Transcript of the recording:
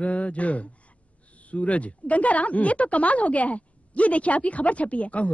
सूरज। गंगाराम, ये तो कमाल हो गया है। ये देखिए आपकी खबर छपी है।